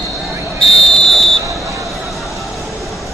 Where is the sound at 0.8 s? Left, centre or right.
Centre.